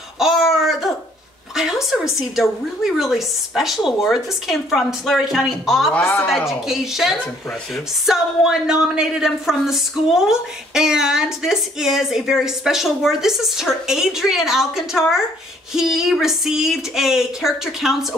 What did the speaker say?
I also received a really, really special award. This came from Tulare County Office of Education. That's impressive. Someone nominated him from the school, and this is a very special award. This is for Adrian Alcantar. He received a Character Counts